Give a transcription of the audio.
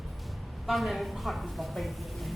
ตอนนั้นพอร์ตติดลบไปเยอะไหม?